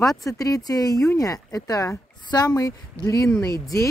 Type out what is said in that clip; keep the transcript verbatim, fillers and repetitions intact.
двадцать третье июня – это самый длинный день.